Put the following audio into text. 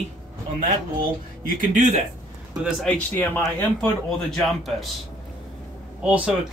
On that wall, you can do that with this HDMI input or the jumpers. Also a